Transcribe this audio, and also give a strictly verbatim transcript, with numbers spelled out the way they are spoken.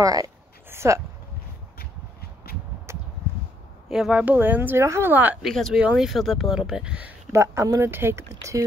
Alright, so we have our balloons. We don't have a lot because we only filled up a little bit, but I'm gonna take the two.